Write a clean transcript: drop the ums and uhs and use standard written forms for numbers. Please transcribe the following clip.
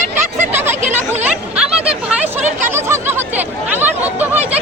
ট্যাক্সের টাকায় কেনা বুলেট, আমাদের ভাইয়ের শরীর কেন ঝাঁঝরা হচ্ছে? আমার মুগ্ধ ভাই যে।